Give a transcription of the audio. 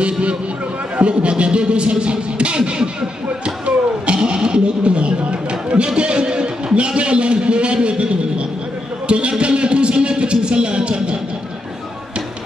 Ba ga dogon sarƙa kai a na ko na ga wallahi kowa bai yarda da wani ba. To 'yan kallo, kun san lokacin sallah ya canza.